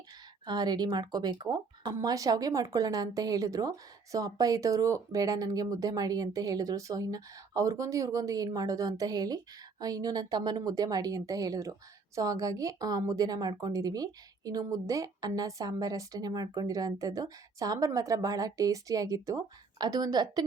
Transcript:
Ready ಮಾಡ್ಕೋಬೇಕು. ಅಮ್ಮ ಶಾವಿಗೆ ಮಾಡ್ಕೊಳ್ಳೋಣ ಅಂತ ಹೇಳಿದ್ರು. ಸೊ ಅಪ್ಪ ಇದ್ದವರು ಬೇಡ, ನನಗೆ ಮುದ್ದೆ ಮಾಡಿ ಅಂತ ಹೇಳಿದ್ರು. ಸೊ ಇನ್ನು ಅವ್ರಿಗೊಂದು ಇವ್ರಿಗೊಂದು ಏನು ಮಾಡೋದು ಅಂತ ಹೇಳಿ, ಇನ್ನು ನನ್ನ ತಮ್ಮನೂ ಮುದ್ದೆ ಮಾಡಿ ಅಂತ ಹೇಳಿದ್ರು. ಸೊ ಹಾಗಾಗಿ ಮುದ್ದೆನ ಮಾಡ್ಕೊಂಡಿದ್ದೀವಿ. ಇನ್ನು ಮುದ್ದೆ, ಅನ್ನ, ಸಾಂಬಾರು ಅಷ್ಟೇ ಮಾಡ್ಕೊಂಡಿರೋ ಅಂಥದ್ದು. ಸಾಂಬಾರು ಮಾತ್ರ ಭಾಳ ಟೇಸ್ಟಿಯಾಗಿತ್ತು. ಅದು ಒಂದು 10.